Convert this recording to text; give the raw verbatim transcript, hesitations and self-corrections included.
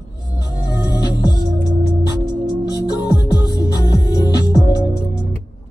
She going through some things.